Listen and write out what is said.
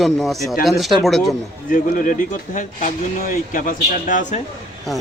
জন্য, আচ্ছা, ট্রানজিস্টর বোর্ডের জন্য যেগুলো রেডি করতে হয় তার জন্য এই ক্যাপাসিটারটা আছে। হ্যাঁ।